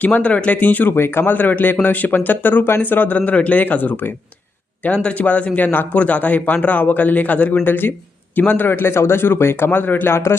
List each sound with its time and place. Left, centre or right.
0.0 s a man's voice: left
0.9 s a man's voice: left